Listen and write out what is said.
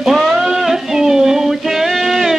Άκου και